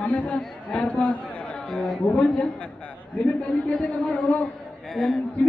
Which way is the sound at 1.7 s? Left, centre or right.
Centre.